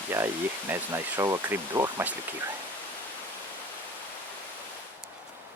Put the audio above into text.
Я їх не знайшов, окрім двох маслюків.